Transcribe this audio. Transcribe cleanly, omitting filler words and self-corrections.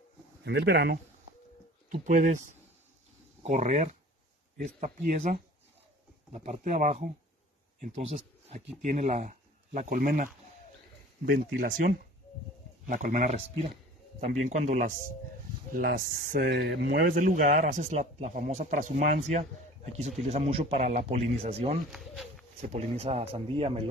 En el verano, tú puedes correr esta pieza, la parte de abajo. Entonces aquí tiene la colmena ventilación. La colmena respira. También cuando las mueves del lugar, haces la famosa trashumancia. Aquí se utiliza mucho para la polinización. Se poliniza sandía, melón.